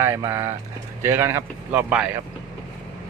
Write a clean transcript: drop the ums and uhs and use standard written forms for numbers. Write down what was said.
ได้มาเจอกันครับรอบบ่ายครับ